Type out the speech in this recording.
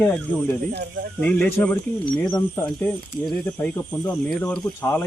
అగ్గి ఉండేది. నేను లేచినప్పటికీ మీదంతా అంటే ఏదైతే పైకప్పు ఉందో ఆ మీద వరకు చాలా.